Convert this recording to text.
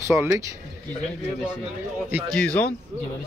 90lik 210.